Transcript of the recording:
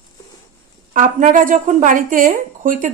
আপনারা যখন বাড়িতে খইতে